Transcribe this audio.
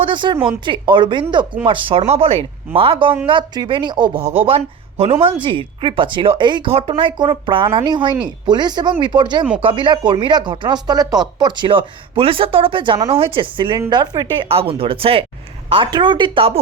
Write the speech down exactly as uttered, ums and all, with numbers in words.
প্রদেশের মন্ত্রী অরবিন্দ কুমার শর্মা বলেন, মা গঙ্গা, ত্রিবেণী ও ভগবান হনুমানজির কৃপা ছিল। এই ঘটনায় কোনো প্রাণহানি হয়নি। পুলিশ এবং বিপর্যয় মোকাবিলা কর্মীরা ঘটনাস্থলে তৎপর ছিল। পুলিশের তরফে জানানো হয়েছে, সিলিন্ডার ফেটে আগুন ধরেছে। আঠেরোটি তাঁবু।